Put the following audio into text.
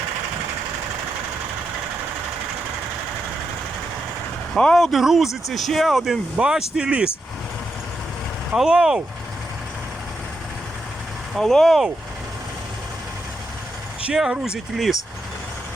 А от грузиться ще один, бачите, ліс. Алло! Алло! Ще грузять ліс.